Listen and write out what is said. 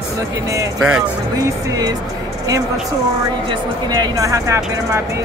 Looking at, you know, releases, inventory, just looking at, you know, how can I better my business.